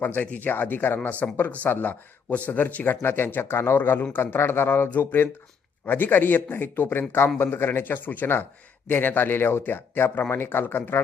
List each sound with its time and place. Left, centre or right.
0.0 s speech: left